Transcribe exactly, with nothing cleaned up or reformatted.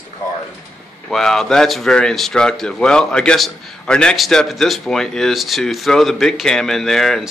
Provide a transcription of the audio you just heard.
The card. Wow, that's very instructive. Well, I guess our next step at this point is to throw the big cam in there and